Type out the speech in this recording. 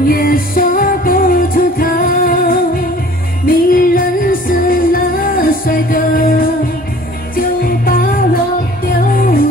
也说不出口。你认识了帅哥，就把我丢。